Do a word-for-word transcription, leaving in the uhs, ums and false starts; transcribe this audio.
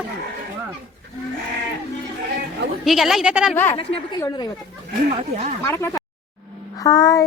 ಈಗೆಲ್ಲ ಇದೇ ತರ ಅಲ್ವಾ? ಲಕ್ಷ್ಮಿ ಹಬ್ಬಕ್ಕೆ ಏಳ್ನೂರ ಐವತ್ತು. ಹಾಯ್.